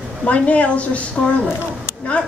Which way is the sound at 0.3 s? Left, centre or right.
Left.